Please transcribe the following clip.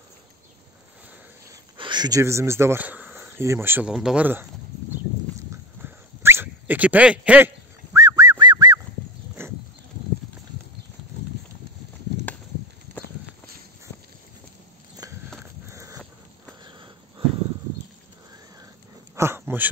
Şu cevizimiz de var. İyi maşallah, onda var da. Ekip hey hey. Hah maşallah.